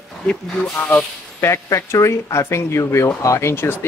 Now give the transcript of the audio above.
If you are a bag factory, I think you will interested.